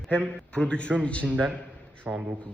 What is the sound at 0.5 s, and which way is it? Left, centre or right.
Speech, left.